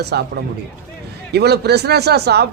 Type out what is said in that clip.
சாப்பிட முடியும். இவ்வளோ ஃப்ரெஷ்னஸாக சாப்பிட்டு.